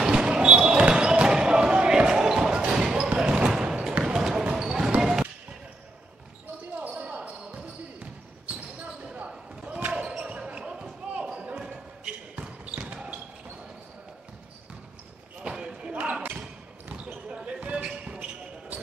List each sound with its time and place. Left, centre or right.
0.0 s basketball bounce: centre
6.9 s basketball bounce: right
9.8 s basketball bounce: right
12.4 s basketball bounce: right
15.4 s basketball bounce: centre
16.2 s a sound: right
17.3 s basketball bounce: right